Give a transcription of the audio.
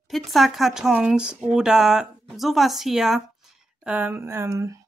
Pizzakartons oder sowas hier.